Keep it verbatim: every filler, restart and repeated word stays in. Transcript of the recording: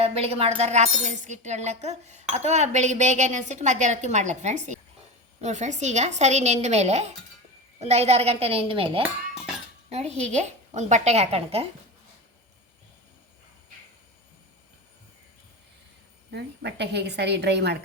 ಬೆಳಿಗ್ಗೆ ಮಾಡಿದ್ರೆ ರಾತ್ರಿ ನೆನೆಸಿಟ್ಕೊಳ್ಳಕ್ಕೆ ಅಥವಾ ಬೆಳಿಗ್ಗೆ ಬೇಗ ನೆನೆಸಿಟ್ಟು ಮಧ್ಯಾಹ್ನ ಹೊತ್ತಿಗೆ ಮಾಡ್ಲಕ್ಕೆ ಫ್ರೆಂಡ್ಸ್. ನೋಡಿ ಫ್ರೆಂಡ್ಸ್, ಈಗ ಸರಿ ನೆಂದ ಮೇಲೆ ಒಂದು ಐದಾರು ಗಂಟೆ ನೆಂದ ಮೇಲೆ ನೋಡಿ ಹೀಗೆ ಒಂದು ಬಟ್ಟೆಗೆ ಹಾಕೋಣಕ್ಕೆ. ನೋಡಿ ಬಟ್ಟೆಗೆ ಹೇಗೆ ಸರಿ ಡ್ರೈ ಮಾಡ್ಕೊ.